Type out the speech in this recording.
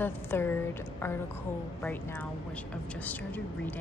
The third article right now, which I've just started reading.